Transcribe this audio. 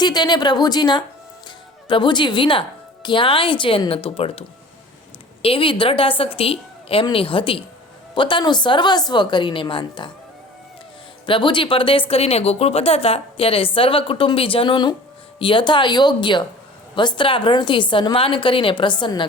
તેને પ્રભુજી વિના ક્યાંય ચેન નહોતું પડતું. એવી દ્રઢ આસક્તિ એમની હતી. પોતાનું સર્વસ્વ કરીને માનતા. પ્રભુજી પરદેશ કરીને ગોકુળ પધારતા ત્યારે સર્વ કુટુંબીજનોનું યથાયોગ્ય વસ્ત્રાભરણથી સન્માન કરીને પ્રસન્ન.